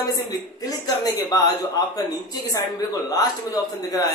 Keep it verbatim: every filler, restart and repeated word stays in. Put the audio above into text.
में simply click करने के बाद जो आपका नीचे की साइड में बिल्कुल लास्ट में जो ऑप्शन दिख रहा है।